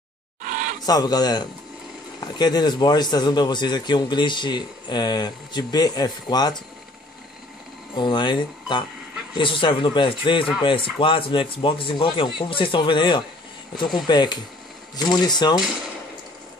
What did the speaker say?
Salve, galera, aqui é Denis Borges trazendo pra vocês aqui um glitch de BF4 online, tá? Isso serve no PS3, no PS4, no Xbox, em qualquer um. Como vocês estão vendo aí, ó, eu tô com um pack de munição.